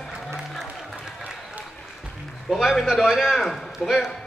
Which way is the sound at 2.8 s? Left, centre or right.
Centre.